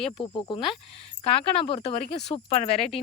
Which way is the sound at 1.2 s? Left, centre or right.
Left.